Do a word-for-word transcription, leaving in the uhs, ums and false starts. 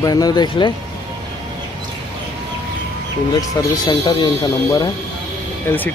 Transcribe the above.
Banner देख लें, bullet service centre, ये इनका नंबर है। L C.